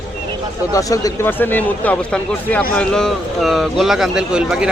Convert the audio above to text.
তো দর্শক দেখতে পাচ্ছেন এই মুহূর্তে অবস্থান করছি আপনার হলো গোল্লাকান্দাইল কোয়েল পাখির।